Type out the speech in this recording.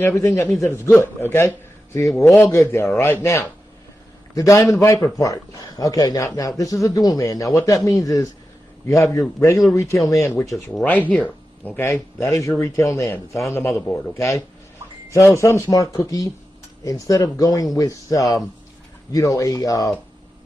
Everything, that means that it's good, okay? See, we're all good there, all right? Now, the Diamond Viper part. Okay, now this is a dual NAND. Now, what that means is you have your regular retail NAND, which is right here, okay? That is your retail NAND. It's on the motherboard, okay? So some smart cookie, instead of going with, you know, a